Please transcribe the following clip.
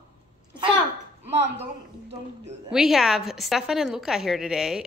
Stop. Mom, don't do that. We have Stefan and Luca here today.